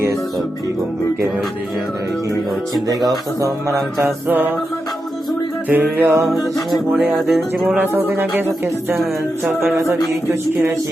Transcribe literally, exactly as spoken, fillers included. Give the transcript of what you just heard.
했어. 피곤 붉게 물들이는 힘이 침대가 없어서 엄마랑 잤어. 들려. 대신에 뭘 해야 되는지 몰라서 그냥 계속해서 자는 척 하면서 비교시키는.